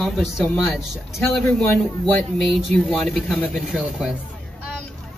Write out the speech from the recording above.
Accomplished so much. Tell everyone what made you want to become a ventriloquist.